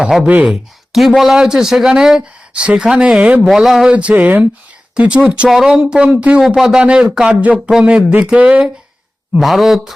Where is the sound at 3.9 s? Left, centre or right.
Centre.